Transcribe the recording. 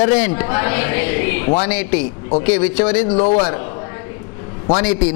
Rent 180. Okay, whichever is lower, 180.